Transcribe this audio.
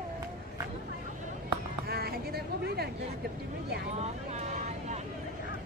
À, hình như tao có biết rồi, chụp trên nó dài mà.